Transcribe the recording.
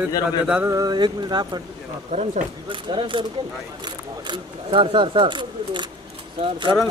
दादा दादा, एक मिनट आप। Karan sir, Karan sir रुको। Sir sir sir. Karan.